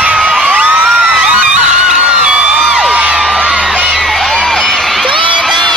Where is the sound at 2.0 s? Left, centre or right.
Right.